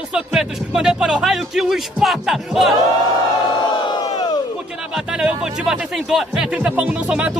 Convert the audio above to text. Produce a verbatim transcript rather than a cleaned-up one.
Eu sou Kratos, mandei para o raio que o Esparta. Oh! Porque na batalha eu vou te bater sem dó. É trinta pra um, não só mato.